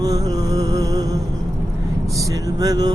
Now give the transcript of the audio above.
Silme.